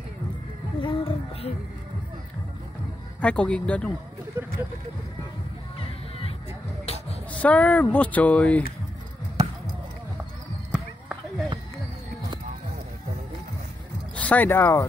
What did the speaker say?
100. Ay, kog igda dong. Sir Butchoy. Side out.